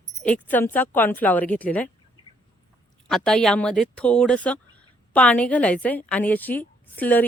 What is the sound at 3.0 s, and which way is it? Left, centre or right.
A woman's voice, centre.